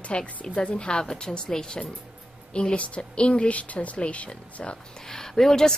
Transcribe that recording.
Text. It doesn't have a translation, English translation. So we will just